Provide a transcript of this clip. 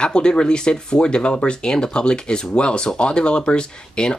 Apple did release it for developers and the public as well. So all developers and